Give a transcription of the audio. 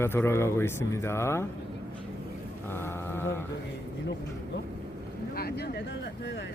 돌아가고 있습니다. 아. 아니요, 네덜란드 저희가.